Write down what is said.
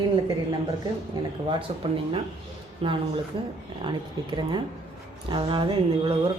ஸ்க்ரீனில் தெரியிற நம்பருக்கு எனக்கு வாட்ஸ்அப் பண்ணிங்கன்னா நான் உங்களுக்கு அனுப்பி வைக்கிறேங்க. அதனால தான் இந்த இவ்வளோ தூரம்.